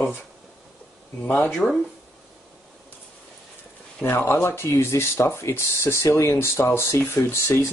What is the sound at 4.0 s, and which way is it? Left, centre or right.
Speech, left.